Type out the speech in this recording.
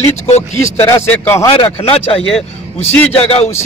दलित को किस तरह से कहाँ रखना चाहिए उसी जगह उसी।